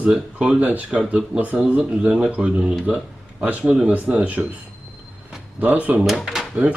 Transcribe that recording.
Koliden çıkartıp masanızın üzerine koyduğunuzda açma düğmesini açıyoruz. Daha sonra ön